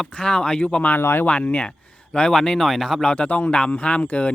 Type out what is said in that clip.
ข้าวอายุประมาณ100วันเนี่ย100วันหน่อยๆนะครับ เราจะต้องดำห้ามเกิน